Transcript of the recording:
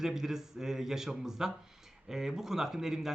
Yaşamımızda. Bu konu hakkında elimden